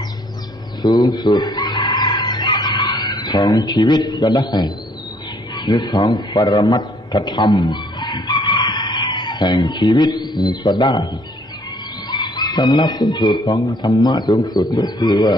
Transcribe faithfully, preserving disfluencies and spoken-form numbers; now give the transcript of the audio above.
สูงสุด ของชีวิตก็ได้ หรือของปรมัตถธรรม แห่งชีวิตก็ได้ ความลับสูงสุดของธรรมะสูงสุดก็คือว่า